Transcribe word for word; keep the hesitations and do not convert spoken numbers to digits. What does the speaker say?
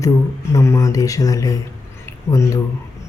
ಇದು ನಮ್ಮ ದೇಶದಲ್ಲಿ ಒಂದು.